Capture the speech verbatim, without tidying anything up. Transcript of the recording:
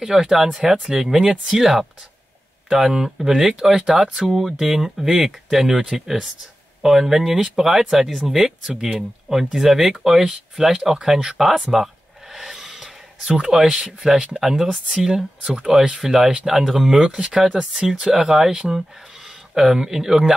Ich euch da ans Herz legen, wenn ihr Ziele habt, dann überlegt euch dazu den Weg, der nötig ist. Und wenn ihr nicht bereit seid, diesen Weg zu gehen und dieser Weg euch vielleicht auch keinen Spaß macht, sucht euch vielleicht ein anderes Ziel, sucht euch vielleicht eine andere Möglichkeit, das Ziel zu erreichen, ähm, in irgendeiner